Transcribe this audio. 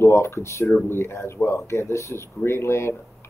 Off considerably as well. Again, this is Greenland.